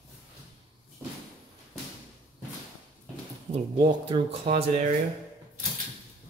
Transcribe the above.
Little walk-through closet area.